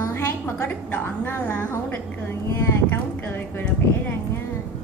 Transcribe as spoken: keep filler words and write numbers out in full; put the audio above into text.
Hát mà có đứt đoạn á là không được cười nha, cấm cười, cười là bẻ răng á.